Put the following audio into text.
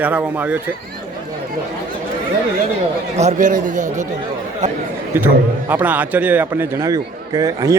પહેરાવવામાં આવ્યો છે. હાર પહેરાવી દેજે જતો. મિત્રો, આપણા આચાર્યએ આપણને જણાવ્યું કે અહીંયા.